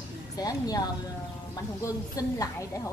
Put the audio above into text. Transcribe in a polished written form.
Sẽ nhờ Mạnh Thường Quân xin lại để hỗ.